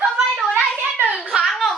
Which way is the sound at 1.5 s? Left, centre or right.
Centre.